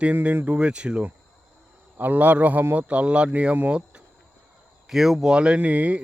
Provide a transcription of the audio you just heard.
3 দিন ডুবেছিল। আল্লাহর রহমত, আল্লাহর নিয়ামত, কেউ বলেনি।